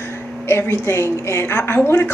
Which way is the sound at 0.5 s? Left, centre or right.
Left.